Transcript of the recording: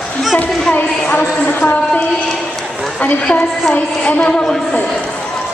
In second place, Alison McCarthy. And in first place, Emma Robinson.